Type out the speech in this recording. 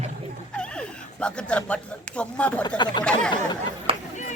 பக்கத்துல பட்டு சும்மா படுத்துக்க கூடாது.